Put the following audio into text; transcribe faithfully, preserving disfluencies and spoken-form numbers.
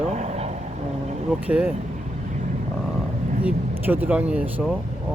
어, 이렇게 어, 잎 겨드랑이에서.